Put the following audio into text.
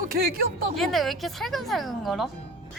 개 귀엽다고. 얘네 왜 이렇게 살금살금 걸어?